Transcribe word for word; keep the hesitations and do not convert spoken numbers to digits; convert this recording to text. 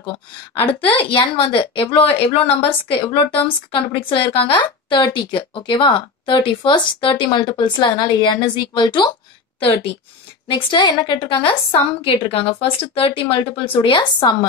இருக்கும். அடுத்து என் வந்து எவ்வளோ எவ்வளோ நம்பர்ஸ்க்கு எவ்வளோ டேர்ம்ஸ்க்கு கண்டுபிடிக்க சொல்லியிருக்காங்க? தேர்ட்டிக்கு. ஓகேவா? Thirty first thirty மல்டிபிள்ஸ்ல, அதனால n is equal to thirty. Next என்ன கேட்டிருக்காங்க? சம் கேட்டிருக்காங்க. First thirty multiples உடைய சம்.